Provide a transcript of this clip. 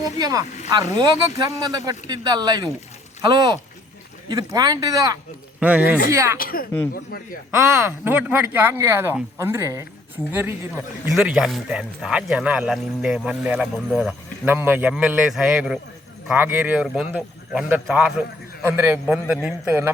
ಓಪಿಯಮ್ಮ ಆ ರೋಗಕ್ಕೆ ಸಂಬಂಧಪಟ್ಟಿದ್ದಲ್ಲ ಇದು. ಹಲೋ, ಇದು ಪಾಯಿಂಟ್ ಇದು ವಿಷಯ. ಹಾ, ನೋಟ್ ಮಾಡ್ಕೊ ಹಂಗೆ ಅದು. ಅಂದ್ರೆ ಶುಗರಿಗೆ ಇಲ್ಲರಿ ಎಂತ ಎಂತ ಜನ ಅಲ್ಲ, ನಿನ್ನೆ ಮೊನ್ನೆ ಎಲ್ಲ ಬಂದೋದ. ನಮ್ಮ MLA ಸಾಹೇಬರು ಕಾಗೇರಿಯವರು ಬಂದು ಒಂದು ತಾಸು ಅಂದರೆ ಬಂದು ನಿಂತು.